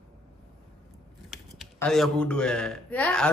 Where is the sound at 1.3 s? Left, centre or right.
Centre.